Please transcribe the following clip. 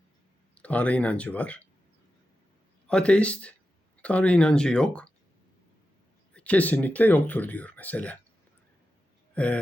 Tanrı inancı var. Ateist, Tanrı inancı yok. Kesinlikle yoktur diyor mesela.